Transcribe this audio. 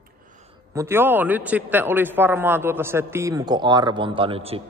Mut joo, nyt sitten olisi varmaan se Timco-arvonta nyt sitten.